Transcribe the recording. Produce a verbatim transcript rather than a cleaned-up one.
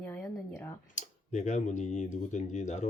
아니하였느니라. 내가 문이니 누구든지 나로.